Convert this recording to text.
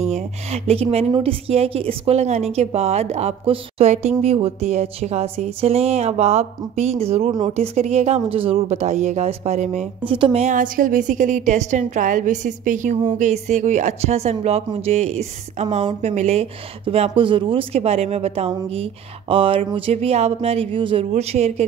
है। लेकिन मैंने नोटिस किया है कि इसको लगाने के बाद आपको स्वेटिंग भी होती है अच्छी खासी। चलें, अब आप भी ज़रूर नोटिस करिएगा, मुझे ज़रूर बताइएगा इस बारे में। जी तो मैं आजकल basically test and trial basis पे ही हूँ कि इससे कोई अच्छा सनब्लॉक मुझे इस अमाउंट में मिले तो मैं आपको ज़रूर उसके बारे में बताऊँगी और मुझे भी आप अपना रिव्यू ज़रूर शेयर करिए।